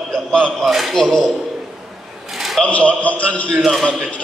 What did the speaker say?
อย่างมากมายทั่วโลก คำสอนของท่านศรีรามกฤษ